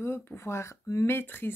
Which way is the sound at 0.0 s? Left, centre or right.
Left.